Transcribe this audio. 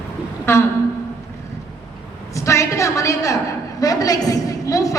Straight గా మన యొక్క both legs move.